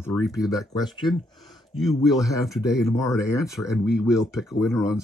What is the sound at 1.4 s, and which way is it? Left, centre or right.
Speech, centre.